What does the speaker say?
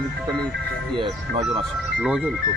Totally 9 জন আছে। 9 জন।